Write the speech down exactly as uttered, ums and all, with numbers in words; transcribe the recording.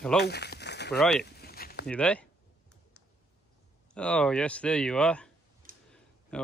Hello? Where are you? You there? Oh, yes, there you are.